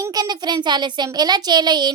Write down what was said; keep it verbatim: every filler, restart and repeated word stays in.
ఇంకెందుకు ఫ్రెండ్స్ ఆలస్యం, ఎలా చేయాలో.